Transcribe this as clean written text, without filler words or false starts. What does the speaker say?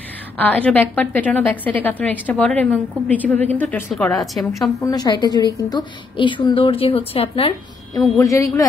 এটা back part পেটানো, back সাইডে কাতানো এক্সট্রা বর্ডার এবং খুব রিচভাবে কিন্তু টার্সেল করা আছে এবং সম্পূর্ণ শাড়িটা জুড়ে কিন্তু এই সুন্দর যে হচ্ছে আপনার এবং গোলজারিগুলো।